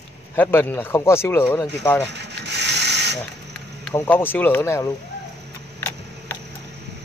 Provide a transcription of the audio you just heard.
Hết bình là không có xíu lửa nên chị coi nè. Không có một xíu lửa nào luôn.